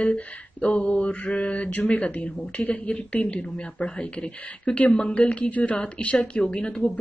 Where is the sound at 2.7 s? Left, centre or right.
Left.